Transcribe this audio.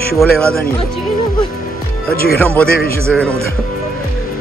Ci voleva Danilo. Oggi che non potevi ci sei venuto.